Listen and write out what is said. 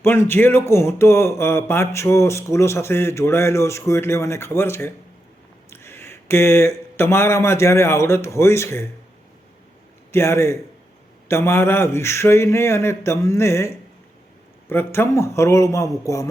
પણ જે લોકો, હું તો પાંચ છ સ્કૂલો સાથે જોડાયેલો છું એટલે મને ખબર છે કે તમારામાં જ્યારે આવડત હોય છે ત્યારે તમારા વિષયને અને તમને પ્રથમ હરોળમાં મૂકવામાં.